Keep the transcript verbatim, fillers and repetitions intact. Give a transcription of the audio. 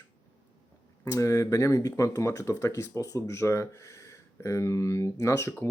Benjamin Bikman tłumaczy to w taki sposób, że nasze komórki